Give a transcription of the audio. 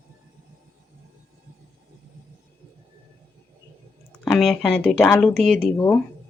আমি এখানে দুইটা আলু দিয়ে দিব।